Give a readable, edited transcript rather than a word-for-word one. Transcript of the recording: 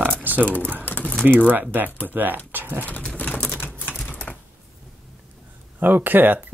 Alright, so be right back with that. Okay, I